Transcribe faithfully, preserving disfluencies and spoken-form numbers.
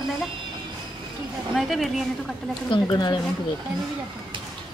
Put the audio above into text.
لے لے۔ میں تاں بیلیاں نے توں کٹ لیا۔ کنگن والے وانگو دیکھنا۔